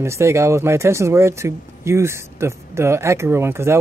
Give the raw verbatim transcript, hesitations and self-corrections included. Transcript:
Mistake. I was my intentions were to use the the accurate one because that.